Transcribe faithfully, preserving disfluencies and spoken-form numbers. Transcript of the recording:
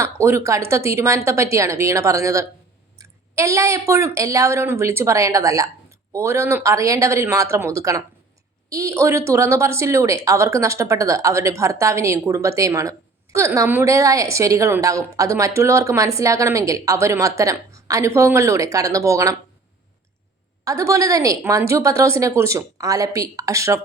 ഒരു കടുത്ത തീരുമാനത്തെപ്പറ്റിയാണ് വീണ പറഞ്ഞത്. എല്ലാം എപ്പോഴും എല്ലാവരോടും വിളിച്ചു പറയേണ്ടതല്ല. ഓരോന്നും അറിയേണ്ടവരിൽ മാത്രം ഒതുക്കണം. ഈ ഒരു തുറന്നുപറച്ചിലിലൂടെ അവർക്ക് നഷ്ടപ്പെട്ടത് അവരുടെ ഭർത്താവിനെയും കുടുംബത്തെയുമാണ്. നമുക്ക് നമ്മുടേതായ ശരികളുണ്ടാകും. അത് മറ്റുള്ളവർക്ക് മനസ്സിലാകണമെങ്കിൽ അവരും അത്തരം അനുഭവങ്ങളിലൂടെ കടന്നുപോകണം. അതുപോലെ തന്നെ മഞ്ജു പത്രോസിനെക്കുറിച്ചും ആലപ്പി അഷ്റഫ്.